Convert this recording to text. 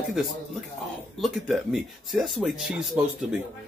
Look at this. Look at that meat. See, that's the way cheese is supposed to be.